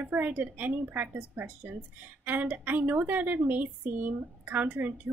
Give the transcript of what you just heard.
I did any practice questions. And I know that it may seem counterintuitive.